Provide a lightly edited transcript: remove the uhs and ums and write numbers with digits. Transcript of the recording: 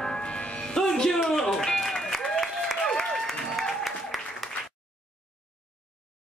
Thank you!